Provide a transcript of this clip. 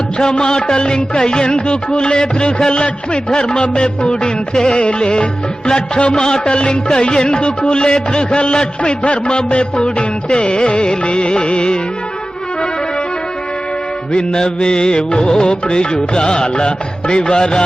లక్ష మాటలింక ఎందుకులే గృహలక్ష్మి ధర్మమే పుడింతేలే. లక్ష మాటలింక ఎందుకులే గృహలక్ష్మి ధర్మమే పుడింతేలే. వినవే ఓ ప్రియురాల వివర.